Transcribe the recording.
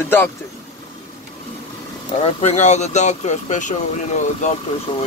The doctor. I bring out the doctor, a special, you know, the doctors over.